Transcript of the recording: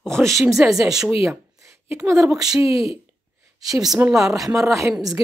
وخرجتي مزعزع شوية، ياك ما ضربك شي بسم الله الرحمن الرحيم.